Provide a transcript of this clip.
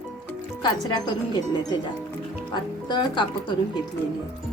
काचऱ्या करून घेतल्या, त्याच्या पातळ कापं करून घेतलेली आहे.